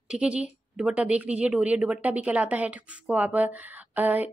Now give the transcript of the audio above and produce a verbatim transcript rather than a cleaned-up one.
ठीक है जी, दुपट्टा देख लीजिए, डोरिया दुपट्टा भी कहलाता है इसको। आप आ,